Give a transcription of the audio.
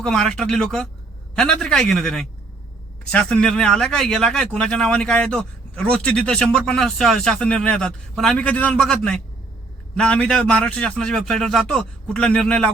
महाराष्ट्रातली लोक, ह्यांना तरी काय घेणं ते नाही. शासन निर्णय आला काय, गेला काय, कुणाच्या नावाने काय येतो. रोजचे तिथं 100-50 शासन निर्णय येतात, पण आम्ही कधी जाऊन बघत नाही ना. आम्ही त्या महाराष्ट्र शासनाच्या वेबसाईटवर जातो, कुठला निर्णय लागू.